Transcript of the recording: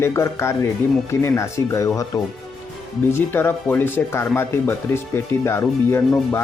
Bootlegger car રેઢી મૂકીને નાસી ગયો હતો. બીજી તરફ પોલીસે કારમાંથી 32 પેટી દારૂ બિયરનો